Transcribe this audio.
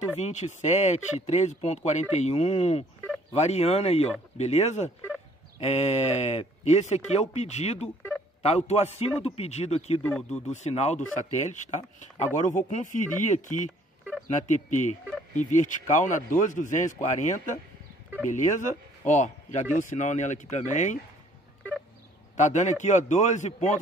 27, 13.41, variando aí, ó, beleza? Esse aqui é o pedido, tá? Eu tô acima do pedido aqui do sinal do satélite, tá? Agora eu vou conferir aqui na TP em vertical, na 12240, beleza? Ó, já deu sinal nela aqui também. Tá dando aqui, ó, 12.